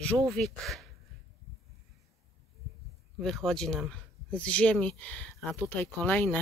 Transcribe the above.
Żółwik wychodzi nam z ziemi, a tutaj kolejne.